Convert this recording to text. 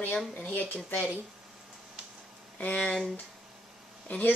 him, and he had confetti. And in his